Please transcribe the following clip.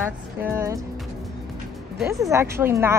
That's good. This is actually not